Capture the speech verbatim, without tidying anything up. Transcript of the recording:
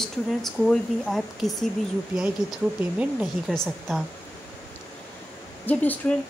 Students, कोई भी app किसी भी U P I के थ्रू पेमेंट नहीं कर सकता। जब स्टूडेंट।